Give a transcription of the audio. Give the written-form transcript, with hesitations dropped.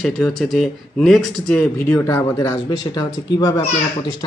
সেটি হচ্ছে যে নেক্সট যে ভিডিওটা আমাদের আসবে সেটা হচ্ছে কিভাবে আপনারা প্রতিষ্ঠান।